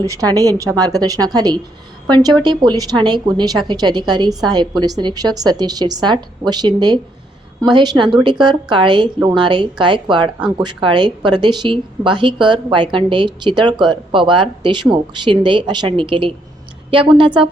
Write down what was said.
Police Thane यांच्या मार्गदर्शनाखाली Panchavati police Thane गुन्हे शाखेचे अधिकारी सहाय्यक पोलीस निरीक्षक सतीश शिरसाट व शिंदे, महेश नांदुर्टीकर, काळे, लोणारे, गायकवाड, अंकुश काळे, परदेशी, बाहीकर, वायकंडे, चितळकर, पवार, देशमुख, शिंदे अशांनी केली. या गुन्ह्याचा.